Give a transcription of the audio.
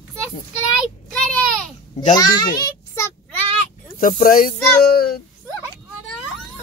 Subscribe करें जल्दी से। Like, subscribe. Surprise.